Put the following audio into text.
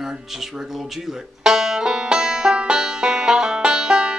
Our just regular old G lick.